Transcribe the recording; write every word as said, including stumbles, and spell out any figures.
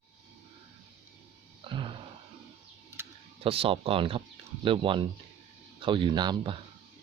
ทดสอบก่อนครับ เริ่มวัน เขาอยู่น้ำปะ